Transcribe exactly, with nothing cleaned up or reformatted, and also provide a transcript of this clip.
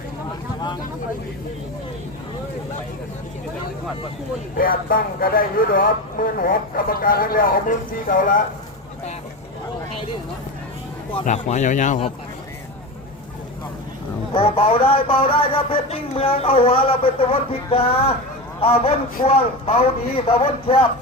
แปดตั้งก็ได้อยุดอกหมื่นหกกรรมการให้แล้วเอาหมื่นสี่เขาละ หลักมายาวๆครับ โอ้เบาได้เบาได้ครับเพชรยิ่งเมืองเอาหัวเราไปตะวนพิกาอาวนควงเบาดีตะวนแคบ